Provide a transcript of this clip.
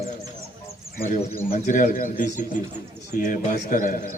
మరియు Mancherial DCP CI Bhaskar.